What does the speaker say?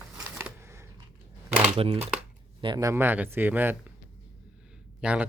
ร้านเพิ่น แนะนำมาก็ซื้อมา อย่างละ